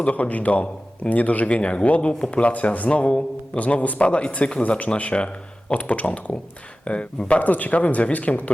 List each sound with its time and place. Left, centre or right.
0.0 s speech: left